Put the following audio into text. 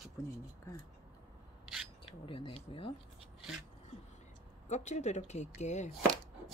부분이니까 이렇게 오려내고요. 껍질도 이렇게 있게.